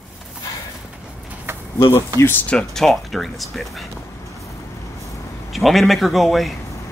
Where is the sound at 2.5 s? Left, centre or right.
Centre.